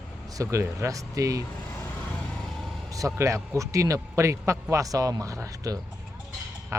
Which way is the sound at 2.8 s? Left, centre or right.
Right.